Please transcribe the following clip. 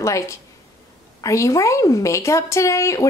Like, are you wearing makeup today?